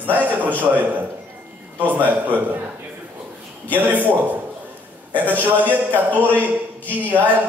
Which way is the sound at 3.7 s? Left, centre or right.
Right.